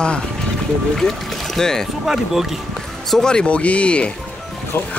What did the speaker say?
뭐지? 네. 쏘가리 먹이. 쏘가리 먹이.